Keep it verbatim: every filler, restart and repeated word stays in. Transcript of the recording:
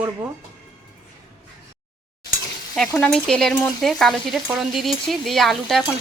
করব। এখন আমি তেলের মধ্যে কালো জিরে ফোড়ন দিয়ে দিয়েছি, দিয়ে আলুটা এখন।